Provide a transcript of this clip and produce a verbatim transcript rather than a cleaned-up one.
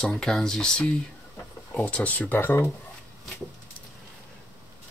Cent quinze ici, Auto Subaru.